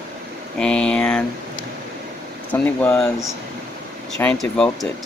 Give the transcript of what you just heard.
And something was trying to vault it.